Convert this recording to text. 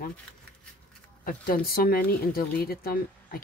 I've done so many and deleted them. I